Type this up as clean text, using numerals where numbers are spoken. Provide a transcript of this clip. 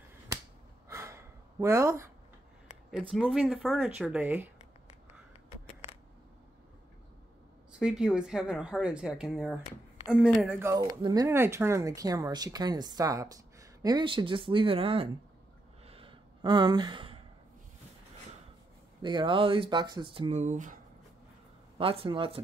Well, it's moving the furniture day. Sweet Pea was having a heart attack in there a minute ago. The minute I turn on the camera, she kind of stops. Maybe I should just leave it on. They got all these boxes to move. Lots and lots of